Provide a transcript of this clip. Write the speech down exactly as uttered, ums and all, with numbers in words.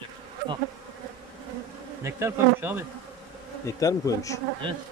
Al. Nektar koymuş abi. Nektar mı koymuş? Evet.